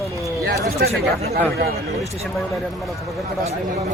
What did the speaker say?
Police स्टेशनला. Police स्टेशनला येऊ लागले आणि मला थोडं गडबड असल्यामुळे.